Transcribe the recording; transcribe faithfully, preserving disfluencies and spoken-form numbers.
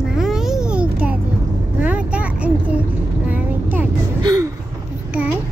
Mommy and Daddy. Mama, Dad, and Mommy, Daddy. Okay.